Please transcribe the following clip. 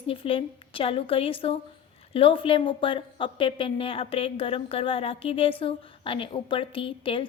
Flame ચાલુ કરીશું. લો flame ઉપર અપ્પે પેનને આપણે ગરમ કરવા રાખી દઈશું અને ઉપરથી તેલ.